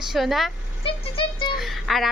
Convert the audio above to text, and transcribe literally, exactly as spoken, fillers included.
সোনা। আর।